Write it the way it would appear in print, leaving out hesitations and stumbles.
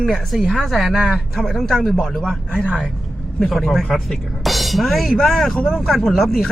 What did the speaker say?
เนี่ย4-5 แสนนะทำไมต้องจ้างบิลบอร์ดหรือว่าให้ถ่ายมีคนนี้ไหม ความคลาสสิกอะครับ ไม่บ้าเขาก็ต้องการผลลัพธ์ดิ